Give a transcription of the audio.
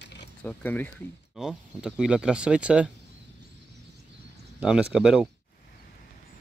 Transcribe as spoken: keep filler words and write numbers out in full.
Celkem rychlý. No, takovýhle krasavice nám dneska berou.